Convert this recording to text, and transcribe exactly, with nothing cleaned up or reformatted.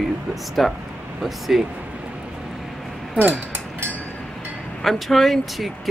The stuff. Let's see. I'm trying to get.